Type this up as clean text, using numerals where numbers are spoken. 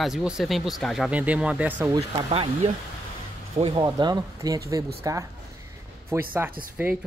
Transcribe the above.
Brasil, você vem buscar. Já vendemos uma dessa hoje para Bahia. Foi rodando, o cliente veio buscar, foi satisfeito.